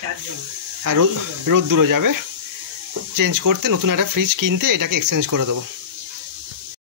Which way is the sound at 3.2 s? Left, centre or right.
Right.